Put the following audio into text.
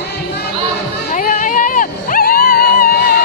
Ayo, ayo, ayo. Ayo.